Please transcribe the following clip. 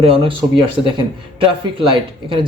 অনেক ছবি আসছে। দেখেন ট্রাফিক লাইট, এখানে।